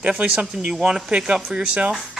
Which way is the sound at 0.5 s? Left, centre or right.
Centre.